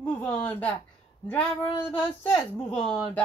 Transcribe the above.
Move on back. Driver of the bus says, move on back.